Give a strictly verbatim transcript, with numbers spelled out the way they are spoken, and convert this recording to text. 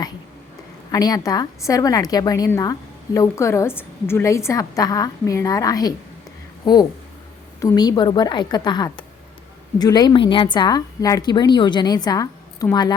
आहे आणि आता सर्व लाडक्या बहिणींना लवकरच जुलैचा हप्ता हा मिळणार आहे. हो, तुम्ही बरोबर ऐकत आहात. जुलै महिन्याचा लाडकी बहीण योजनेचा तुम्हाला.